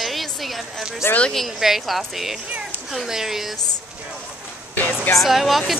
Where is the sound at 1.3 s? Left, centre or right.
Centre.